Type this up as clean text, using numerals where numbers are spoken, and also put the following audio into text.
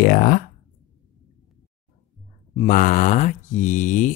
蚂蚁。